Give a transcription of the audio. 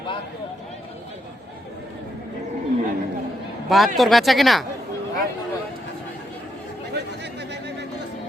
72 বেচা কিনা?